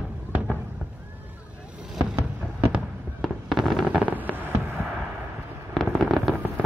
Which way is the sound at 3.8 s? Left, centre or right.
Centre.